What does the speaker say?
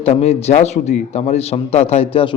તમે જ્યાં સુધી તમારી ક્ષમતા થાય ત્યાં સુધી.